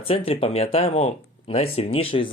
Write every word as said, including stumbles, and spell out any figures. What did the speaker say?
В центрі, пам'ятаємо, найсильніший.